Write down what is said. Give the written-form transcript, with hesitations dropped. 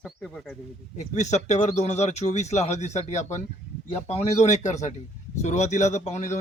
September काय ते. 21 September 2024ला हळदीसाठी आपण या 1.75 एकरसाठी सुरुवातीला तर 1.75.